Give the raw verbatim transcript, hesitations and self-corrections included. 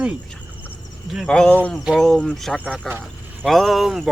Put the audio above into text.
ઓમ બોમ શાકાકા ઓમ.